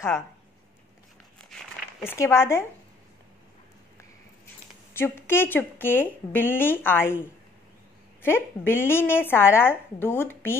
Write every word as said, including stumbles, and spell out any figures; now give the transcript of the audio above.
इसके बाद है चुपके चुपके बिल्ली आई, फिर बिल्ली ने सारा दूध पी।